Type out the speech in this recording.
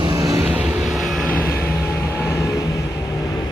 (no speech)